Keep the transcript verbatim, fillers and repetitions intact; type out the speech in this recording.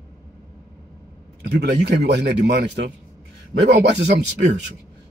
And people are like, you can't be watching that demonic stuff. Maybe I'm watching something spiritual.